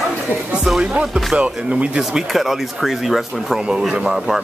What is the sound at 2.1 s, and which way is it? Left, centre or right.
Speech, centre.